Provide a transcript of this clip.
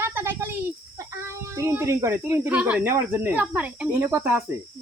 রাস্তাটাই খালি আয় আয়। তিরিং তিরিং করে, তিরিং তিরিং করে নেওয়ার জন্য। লাফ মারে। এনে কথা আছে।